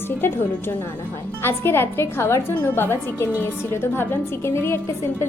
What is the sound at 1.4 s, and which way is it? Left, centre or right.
A woman's voice, left.